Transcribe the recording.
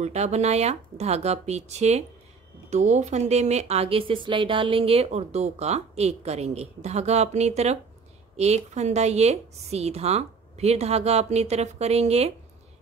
उल्टा बनाया, धागा पीछे, दो फंदे में आगे से सिलाई डालेंगे और दो का एक करेंगे, धागा अपनी तरफ, एक फंदा ये सीधा, फिर धागा अपनी तरफ करेंगे।